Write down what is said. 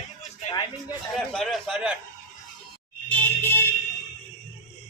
Timing क्या? 8:30।